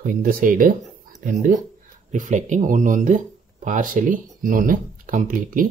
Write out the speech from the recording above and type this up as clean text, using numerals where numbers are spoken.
So இந்த side ரெண்டு reflecting, ஒன்று வந்து பார்ஷலி, இன்னொன்று கம்ப்ளீட்லி.